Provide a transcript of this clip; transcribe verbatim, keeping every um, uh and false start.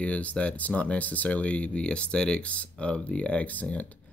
Is that it's not necessarily the aesthetics of the accent.